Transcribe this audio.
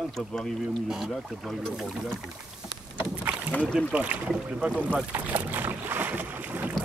Ça peut arriver au milieu du lac, ça peut arriver au bord du lac. Ça ne tient pas, c'est pas compact.